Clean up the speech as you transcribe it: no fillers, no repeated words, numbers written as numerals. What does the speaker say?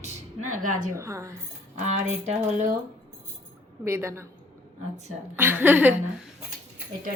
না গাজর। হ্যাঁ। আর এটা হলো বেদানা। আচ্ছা, হ্যাঁ, বেদানা। এটা।